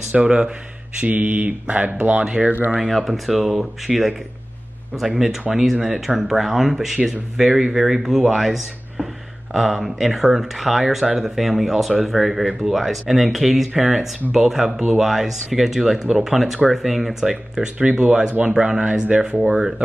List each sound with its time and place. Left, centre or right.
0.1 s speech: centre
1.0 s speech: right
2.2 s speech: centre
2.9 s speech: centre; by 19.5 s right